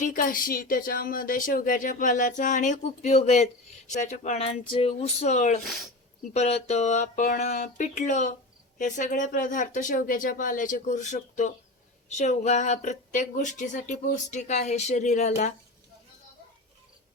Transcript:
अशी त्याच्यामध्ये शेवग्याच्या पाल्याचा अनेक उपयोग आहेत. शेवग्याच्या पानांचे उसळ, परत आपण पिठलं, हे सगळे पदार्थ शेवग्याच्या पाल्याचे करू शकतो. शेवगा हा प्रत्येक गोष्टीसाठी पौष्टिक आहे शरीराला.